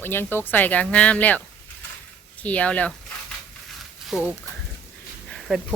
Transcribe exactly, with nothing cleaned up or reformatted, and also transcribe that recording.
ยังตกใส่ก็งามแล้ว เขียวแล้ว ปลูก เพิ่น